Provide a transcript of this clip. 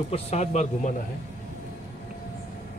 ऊपर 7 बार घुमाना है।